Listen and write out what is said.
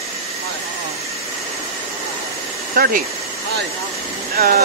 30。